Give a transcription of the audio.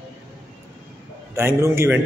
Drawing room की।